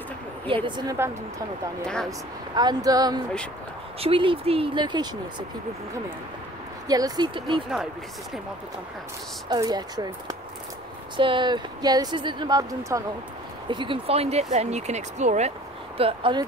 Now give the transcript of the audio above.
Yeah, there's an abandoned tunnel down here, guys. And should we leave the location here so people can come here? Yeah, let's leave. No, because it's near Marbletown House. Oh yeah, true. So yeah, this is an abandoned tunnel. If you can find it, then you can explore it. But I don't.